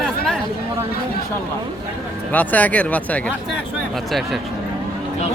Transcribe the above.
বাচ্চা একের, বাচ্চা একের, বাচ্চা 100 100।